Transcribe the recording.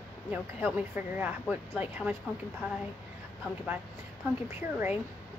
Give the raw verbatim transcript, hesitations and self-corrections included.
You know, could help me figure out what, like, how much pumpkin pie, pumpkin pie, pumpkin puree.